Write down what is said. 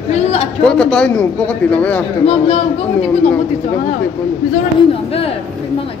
Kolkata hi nuam pawh ka ti lo e a. Nuam lo, Guwahati pawh nuam ka ti chuang lo. Mizoram hi nuam ber. Hmangaih.